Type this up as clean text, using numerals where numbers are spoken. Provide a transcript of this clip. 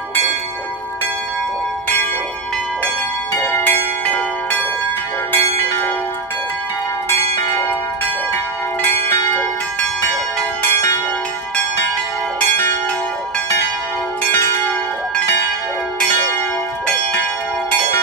(no speech)